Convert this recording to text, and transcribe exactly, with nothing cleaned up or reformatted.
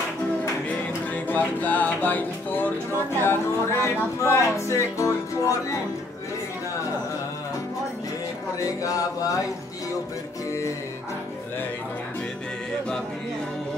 Mentre guardava intorno piano remezze col cuore in pena e pregava il Dio perché lei non vedeva più.